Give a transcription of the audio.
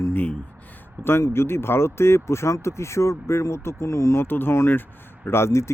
নেই। সুতরাং যদি ভারতে প্রশান্ত কিশোরের মতো কোনো উন্নত ধরনের রাজনীতি।